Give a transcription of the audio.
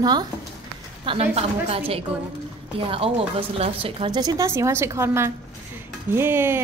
Huh? Tak nampak muka cikgu. Yeah, all of us love sweet corn. Jacinta 喜欢 sweet corn 吗？ Yeah.